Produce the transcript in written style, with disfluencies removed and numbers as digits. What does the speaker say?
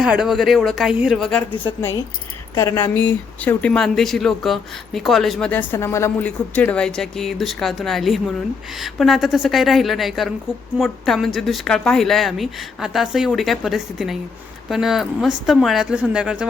झाडं वगैरे एवढं काही हिरवगार दिसत नाही, कारण आम्ही शेवटी माणदेशी लोक. मी कॉलेजमध्ये असताना मला मुली खूप चिडवायच्या की दुष्काळातून आली म्हणून, पण आता तसं काही राहिलं नाही, कारण खूप मोठा म्हणजे दुष्काळ पाहिला आहे आम्ही. आता असं एवढी काही परिस्थिती नाही. पण मस्त मळ्यातलं संध्याकाळचं.